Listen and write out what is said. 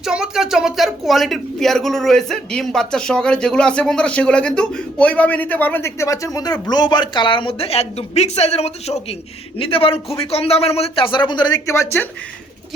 চমৎকার চমৎকার কোয়ালিটির পেয়ারগুলো রয়েছে, ডিম বাচ্চা সহকারে যেগুলো আছে বন্ধুরা, সেগুলো কিন্তু ওইভাবে নিতে পারবেন। দেখতে পাচ্ছেন বন্ধুরা, ব্লো বার কালার মধ্যে একদম বিগ সাইজের মধ্যে শৌকিং নিতে পারবেন খুবই কম দামের মধ্যে। তাছাড়া বন্ধুরা দেখতে পাচ্ছেন।